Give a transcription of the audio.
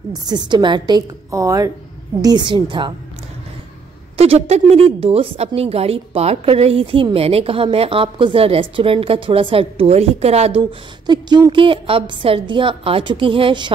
Systematic और decent था। तो जब तक मेरी दोस्त अपनी गाड़ी पार्क कर रही थी, मैंने कहा मैं आपको ज़रा रेस्टोरेंट का थोड़ा सा टूर ही करा दूं। तो क्योंकि अब सर्दियां आ चुकी हैं,